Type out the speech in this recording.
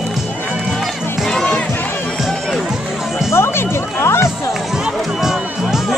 Logan did awesome.